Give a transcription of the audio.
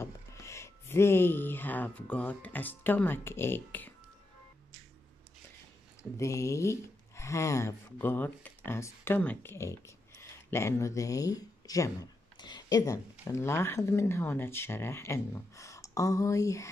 They have got a stomach ache. They have got a stomach ache، لأنه they جمع. إذا نلاحظ من هون الشرح إنه I.